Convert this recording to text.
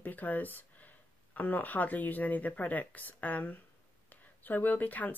Because I'm not hardly using any of the products. So I will be cancelling.